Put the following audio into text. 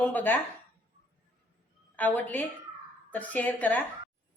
बघा, आवडली तर शेअर करा.